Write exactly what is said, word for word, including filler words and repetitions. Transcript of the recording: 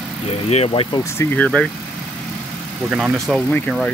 Yeah, yeah, White Folks T here, baby. Working on this old Lincoln right